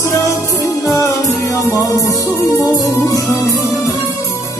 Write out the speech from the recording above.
Həsrətindən yaman solmuşam.